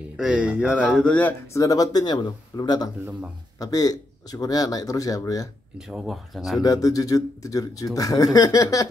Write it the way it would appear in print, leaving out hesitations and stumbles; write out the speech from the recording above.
Gimana YouTube-nya sudah dapat pinnya belum? Belum datang? Belum, Bang. Tapi syukurnya naik terus ya, Bro ya. Insya Allah dengan sudah 7 juta. 7 juta.